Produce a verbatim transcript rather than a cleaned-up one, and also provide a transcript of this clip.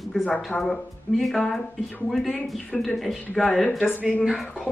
gesagt habe, mir egal, ich hole den, ich finde den echt geil. Deswegen kommt